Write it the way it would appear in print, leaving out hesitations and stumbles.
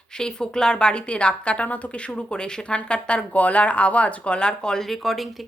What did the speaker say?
সেই ফোকলার বাড়িতে রাত কাটানো থেকে শুরু করে সেখানকার তার গলার আওয়াজ, গলার কল রেকর্ডিং থেকে।